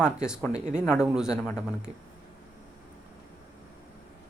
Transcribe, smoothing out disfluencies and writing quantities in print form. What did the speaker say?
Mark చేసుకోండి. ఇది నడుము లూజ్ అనమాట మనకి.